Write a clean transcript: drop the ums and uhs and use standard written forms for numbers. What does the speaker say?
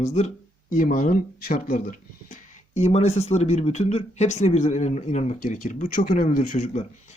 İmanın şartlarıdır. İman esasları bir bütündür. Hepsine birden inanmak gerekir. Bu çok önemlidir çocuklar.